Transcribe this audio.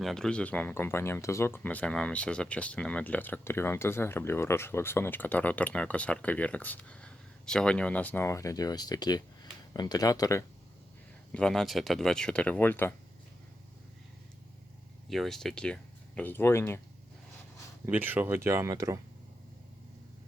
Дня, друзі, з вами компанія МТЗОК. Ми займаємося запчастинами для тракторів МТЗ, граблів ворошилок Сонечка та роторної косарки Вірекс. Сьогодні у нас на огляді ось такі вентилятори 12 та 24 вольта. Є ось такі роздвоєні більшого діаметру.